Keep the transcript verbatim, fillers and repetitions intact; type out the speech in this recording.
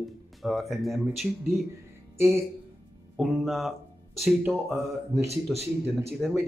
eh, N M C D e un sito, eh, nel sito S I D e nel sito M